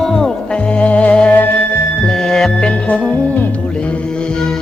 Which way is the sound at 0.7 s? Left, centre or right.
Centre.